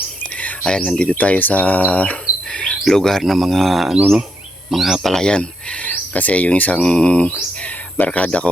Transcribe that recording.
Ayan, nandito tayo sa lugar ng mga ano no, mga palayan. Kasi yung isang barkada ko.